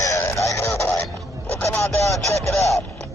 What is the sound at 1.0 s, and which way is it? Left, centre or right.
Music, left.